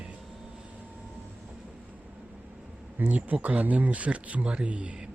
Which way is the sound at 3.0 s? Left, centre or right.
Right.